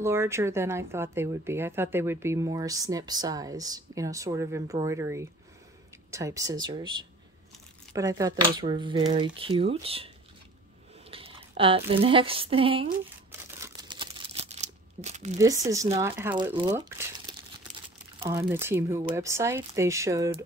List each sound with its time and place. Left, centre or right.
0.0 s speech: centre
13.3 s a sound: centre
14.4 s crumpling: right
15.3 s speech: centre